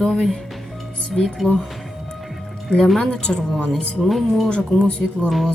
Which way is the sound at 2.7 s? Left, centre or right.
Centre.